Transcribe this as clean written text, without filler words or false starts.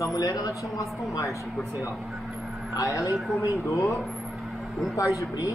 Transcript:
A mulher, ela tinha um Aston Martin, por sinal. Aí ela encomendou um par de brinco.